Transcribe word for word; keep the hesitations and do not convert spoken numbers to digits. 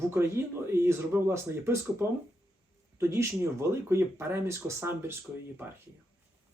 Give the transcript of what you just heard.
В Україну і зробив, власне, єпископом тодішньої великої Перемисько-Самбірської єпархії.